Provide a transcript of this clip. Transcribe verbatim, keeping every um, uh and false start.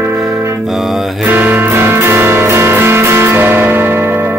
I hear my dog bark.